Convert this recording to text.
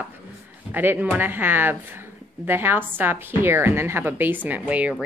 I didn't want to have the house stop here and then have a basement way over